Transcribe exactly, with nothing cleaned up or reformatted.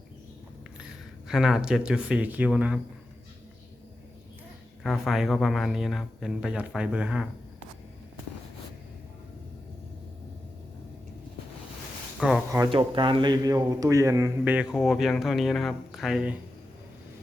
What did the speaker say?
ขนาด เจ็ดจุดสี่ คิวนะครับ ค่าไฟก็ประมาณนี้นะครับ เป็นประหยัดไฟเบอร์ ห้า ก็ขอจบการรีวิวตู้เย็นเบโคเพียงเท่านี้นะครับ ใคร